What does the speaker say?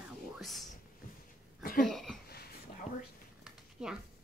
Flowers. A bit. Flowers? Yeah.